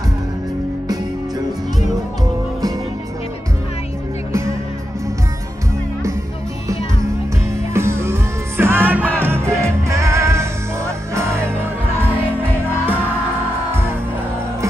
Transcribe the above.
ฉันมันผิดเอง หมดเลยหมดใจไปรักเธอ